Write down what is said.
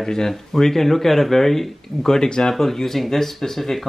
Hydrogen. We can look at a very good example using this specific